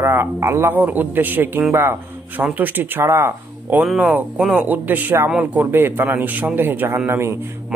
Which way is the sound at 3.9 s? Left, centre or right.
Centre.